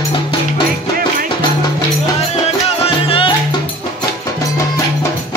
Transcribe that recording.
(no speech)